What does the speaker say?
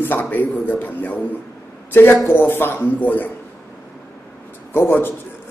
發俾佢嘅朋友啊嘛，即係一個發五個人，嗰個。